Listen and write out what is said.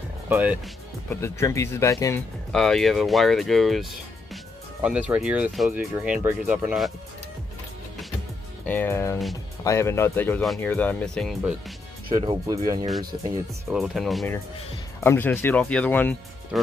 But put the trim pieces back in. You have a wire that goes on this right here that tells you if your handbrake is up or not. And I have a nut that goes on here that I'm missing, but should hopefully be on yours. I think it's a little 10 millimeter. I'm just gonna steal off the other one, throw it.